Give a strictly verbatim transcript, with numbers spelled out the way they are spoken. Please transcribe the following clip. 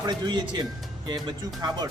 આપણે જોઈએ છીએ કે બચુ ખાબડ.